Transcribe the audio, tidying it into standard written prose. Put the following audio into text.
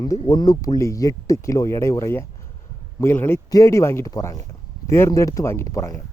1.8 kilo எடை உடைய முயல்களை தேடி வாங்கிட்டு போகிறாங்க, தேர்ந்தெடுத்து வாங்கிட்டு போகிறாங்க.